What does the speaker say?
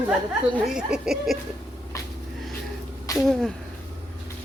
Larutuni.